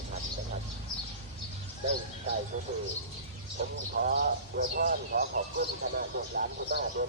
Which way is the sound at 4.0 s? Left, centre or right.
Right.